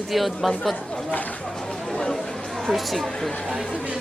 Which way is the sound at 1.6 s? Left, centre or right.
Left.